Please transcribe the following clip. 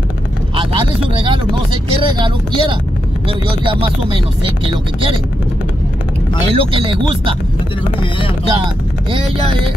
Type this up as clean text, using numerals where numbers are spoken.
A darle su regalo, no sé qué regalo quiera, pero yo ya más o menos sé qué es lo que quiere, qué es lo que le gusta. No tienes una idea, Ya, ella.